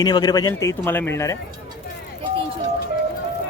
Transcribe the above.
वगैरे पाहिजे तेही तुम्हाला मिळणार आहे. ते 300 रुपये.